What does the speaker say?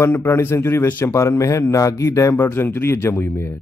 वन्य प्राणी century waste Champaran में है। नागी dam bird sanctuary ये जमुई में है।